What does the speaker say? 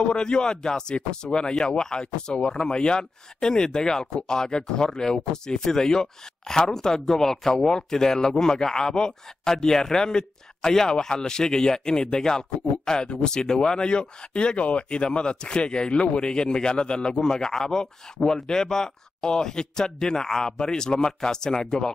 Wareedyo aaggaasi ku sugan ayaa waxa ay ku soo warramayaan inay dagaalku aagag horleh uu ku sii fidayo. Xarunta gobolka Wolkid ee lagu magacaabo Adiaramid ayaa waxaa la sheegayaa inay dagaalku uu aad ugu sii dhowaanayo, iyaga oo ciidamada Tigreega ay la wareegeen magaalada lagu magacaabo Waldeba oo xigta dhinaca bari, islamarkaasina gobol.